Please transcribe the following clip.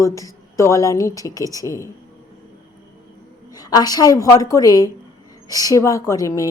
তলানি ঠেকেছে। আশায় ভর করে সেবা করে মেয়ে।